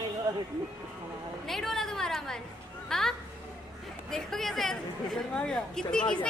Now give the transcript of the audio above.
नहीं डोला तुम्हारा मन? हाँ देखो कैसे कितनी।